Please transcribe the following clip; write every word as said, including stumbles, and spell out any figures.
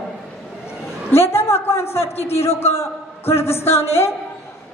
Lê dema ku em fetkî dîroka Kurdistanê.